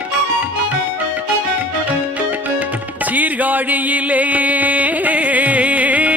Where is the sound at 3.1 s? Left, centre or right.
Right.